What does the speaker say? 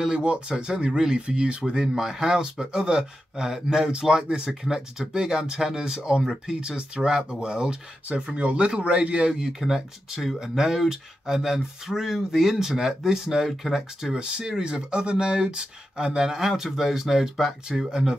Milliwatt, so it's only really for use within my house, but other nodes like this are connected to big antennas on repeaters throughout the world. So from your little radio, you connect to a node, and then through the internet, this node connects to a series of other nodes, and then out of those nodes back to another.